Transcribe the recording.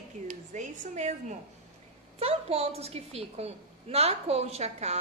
É isso mesmo. São pontos que ficam na colcha K.